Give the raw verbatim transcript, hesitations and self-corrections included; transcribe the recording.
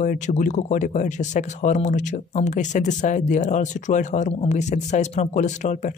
چھِ، گلوکوکارٹِکایڈ چھِ، سیکس ہارمونٕز چھِ، یِم گٔے synthesize, they are all steroid hormone، یِم گٔے سِنتھسایز فرٛام کولیسٹرال پٮ۪ٹھ۔